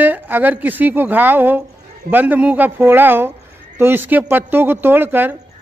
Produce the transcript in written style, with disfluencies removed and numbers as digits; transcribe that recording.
अगर किसी को घाव हो, बंद मुंह का फोड़ा हो, तो इसके पत्तों को तोड़कर।